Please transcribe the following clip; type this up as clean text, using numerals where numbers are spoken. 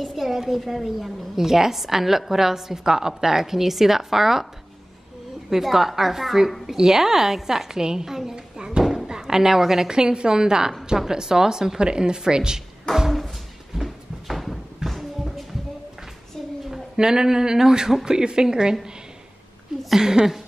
It's going to be very yummy. Yes, and look what else we've got up there. Can you see that far up? We've got our fruit. Yeah, exactly. I know that. And now we're going to cling film that chocolate sauce and put it in the fridge. No, no, no, no, no, don't put your finger in.